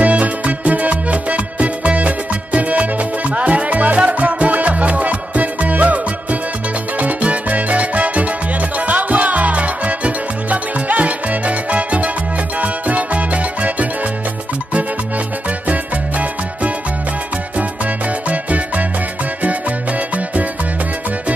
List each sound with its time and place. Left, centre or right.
0.0 s music: right
7.0 s music: right
15.7 s music: right
18.3 s music: right